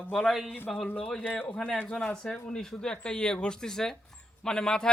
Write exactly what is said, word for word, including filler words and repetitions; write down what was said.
বলাই বাহুল্য, ওই যে ওখানে একজন আছে, উনি শুধু একটা ইয়ে ঘষতেছে, মানে মাথায়।